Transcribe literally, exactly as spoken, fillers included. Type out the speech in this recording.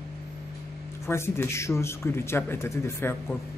Voici des choses que le diable est en train de faire contre.